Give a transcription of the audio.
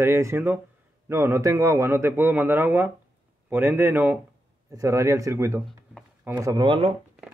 Estaría diciendo, no, no tengo agua, no te puedo mandar agua, por ende no cerraría el circuito. Vamos a probarlo.